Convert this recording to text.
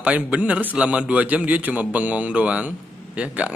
Bener selama 2 jam dia cuma bengong doang ya, gak.